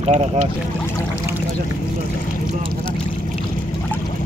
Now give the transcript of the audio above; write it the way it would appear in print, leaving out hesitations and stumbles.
غار غار۔